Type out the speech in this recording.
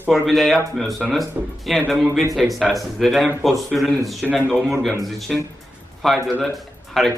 Spor bile yapmıyorsanız yine de mobilite egzersizleri hem postürünüz için hem de omurganız için faydalı hareket.